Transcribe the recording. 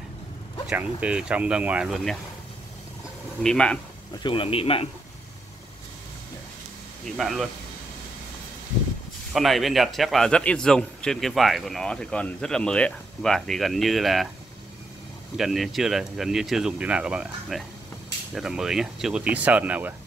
Trắng từ trong ra ngoài luôn nhé. Mỹ mãn, nói chung là mỹ mãn. Mỹ mãn luôn. Con này bên Nhật chắc là rất ít dùng, trên cái vải của nó thì còn rất là mới ạ. Vải thì gần như chưa dùng tí nào các bạn ạ. Đây, rất là mới nhé, chưa có tí sờn nào cả.